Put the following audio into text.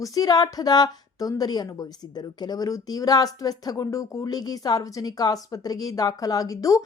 ಉಸಿರಾಟದ ತೊಂದರೆ ಅನುಭವಿಸಿದ್ದರು. ಕೆಲವರು ತೀವ್ರ ಅಸ್ವಸ್ಥಗೊಂಡು ಕೂಡ್ಲಿಗಿ ಸಾರ್ವಜನಿಕ ಆಸ್ಪತ್ರೆಗೆ ದಾಖಲಾಗಿದ್ದು.